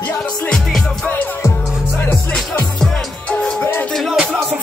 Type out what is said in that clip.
Ja, das Licht dieser Welt, sei das Licht, lass uns brennen. Beend den Lauf, lass uns.